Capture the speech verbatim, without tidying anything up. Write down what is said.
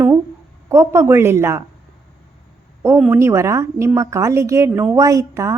ಕೋಪಗೊಳ್ಳಿಲ್ಲ. ಓ ಮುನಿವರ, ನಿಮ್ಮ ಕಾಲಿಗೆ ನೋವಾಯಿತಾ?